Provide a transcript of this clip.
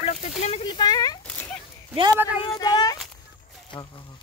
लोग कितने मछली पाए हैं? जरा बताइए जरा। हाँ।